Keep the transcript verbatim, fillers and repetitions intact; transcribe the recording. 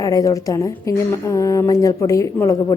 Add ചെയ്ത് കൊടുത്താണ്. പിന്നെ മഞ്ഞൾപ്പൊടി, മുളക് പൊടി.